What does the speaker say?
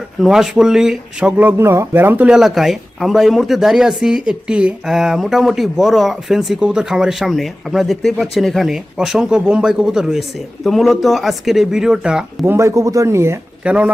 নুহাশপল্লী সংলগ্ন বেরামতলী এলাকায়। আমরা এই মুহূর্তে দাঁড়িয়ে আছি একটি মোটামুটি বড় ফেন্সি কবুতর খামারের সামনে। আপনারা দেখতেই পাচ্ছেন এখানে অসংখ্য বোম্বাই কবুতর রয়েছে। তো মূলত আজকের এই ভিডিওটা বোম্বাই কবুতর নিয়ে, কেননা